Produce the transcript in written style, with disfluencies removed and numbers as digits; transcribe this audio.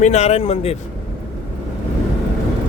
Narayan Mandir.